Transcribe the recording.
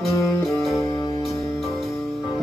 (no speech)